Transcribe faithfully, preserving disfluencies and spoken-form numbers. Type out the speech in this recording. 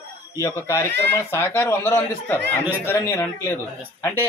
ఈ యొక్క కార్యక్రమాన్ని సహకారం అందరూ అందిస్తారు, అందిస్తారని నేను అంటలేదు. అంటే.